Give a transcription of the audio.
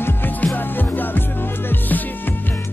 You bitches out there, y'all tripping with that shit.